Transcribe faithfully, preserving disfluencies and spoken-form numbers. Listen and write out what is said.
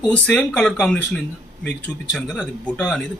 Same colour combination మీకు చూపించాను కదా, అది బుటా అనేది.